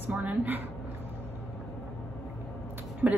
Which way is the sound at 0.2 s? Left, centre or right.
Right.